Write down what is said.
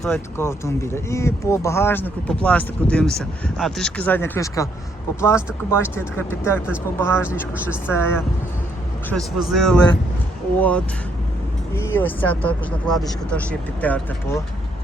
Стоїть такого автомобіля. І по багажнику, по пластику дивимося. А, трішки задня кришка по пластику, бачите, така підтертась по багажничку, щось це, щось возили. От. І ось ця також накладочка теж є підтерта по.